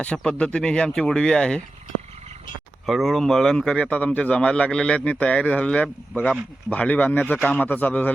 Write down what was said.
अशा पद्धतीने ही आमची उडवी आहे. हळूहळू मळणकर येतात, आमचे जमायला लागलेले आहेत आणि तयारी झालेली आहे. बघा, भाळी बांधण्याचं काम आता चालू झालं.